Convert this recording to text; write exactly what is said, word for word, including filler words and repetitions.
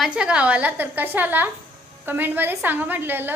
माझ्या गावाला. तर कशाला, कमेंटमध्ये सांगा म्हटलेलं.